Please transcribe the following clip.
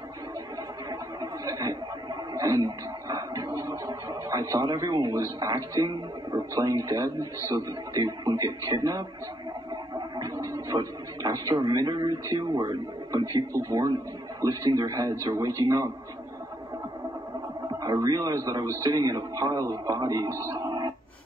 And I thought everyone was acting or playing dead so that they wouldn't get kidnapped. But after a minute or two, when people weren't lifting their heads or waking up, I realized that I was sitting in a pile of bodies.